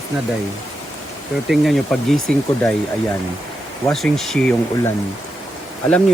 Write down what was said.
Na day. Pero tingnan nyo, paggising ko day, ayan, washing she yung ulan. Alam niyo.